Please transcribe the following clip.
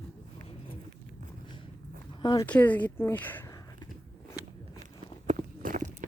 Herkes gitmiş.